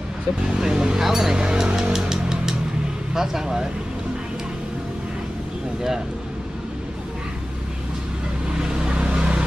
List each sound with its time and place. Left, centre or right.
0.6 s speech: centre
1.8 s music: centre
3.2 s speech: centre
8.5 s vehicle: right